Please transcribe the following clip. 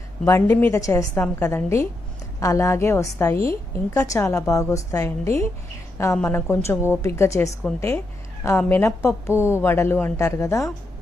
బండి మీద చేస్తాం కదండి, అలాగే వస్తాయి. ఇంకా చాలా బాగా వస్తాయండి మనం కొంచెం ఓపికగా చేసుకుంటే. మినప్పప్పు వడలు అంటారు కదా.